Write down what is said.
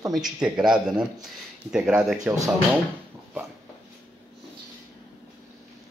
Totalmente integrada, né? Integrada aqui ao salão. Opa.